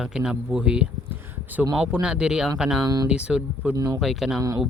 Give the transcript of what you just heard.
Kinabuhi. So mao po na diri ang kanang lisod pud, no, kay kanang.